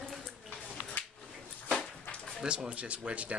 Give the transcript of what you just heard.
This one's just wedged down.